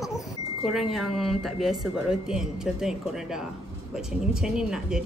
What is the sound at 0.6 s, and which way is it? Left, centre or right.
Speech, centre.